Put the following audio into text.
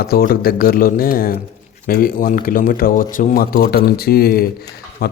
తోటకు దగ్గరలోనే maybe 1 kilometre అవ్వచ్చు మా తోట నుంచి. మా.